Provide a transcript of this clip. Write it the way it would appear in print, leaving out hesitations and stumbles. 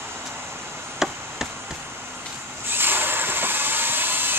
(no speech)